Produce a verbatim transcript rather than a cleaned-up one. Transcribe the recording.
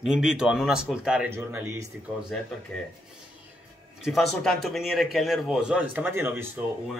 Vi invito a non ascoltare giornalisti, cose, perché ti fa soltanto venire che è nervoso. Stamattina ho visto un